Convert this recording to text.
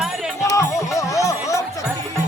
ஓம் சக்தி.